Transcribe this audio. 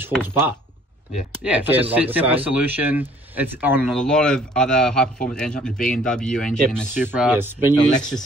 Falls apart. Yeah, it's a simple solution. It's on a lot of other high performance engines, like the BMW engine in the Supra, yes, been the Lexus.